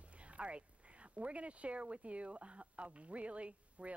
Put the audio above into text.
All right, we're going to share with you a really, really